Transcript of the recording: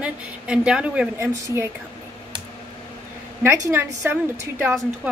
And down here we have an MCA company. 1997 to 2012.